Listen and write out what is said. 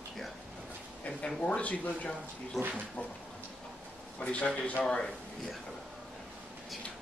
Yeah. And where does he live, John? Brooklyn. Brooklyn. But he's all right. Yeah. Okay.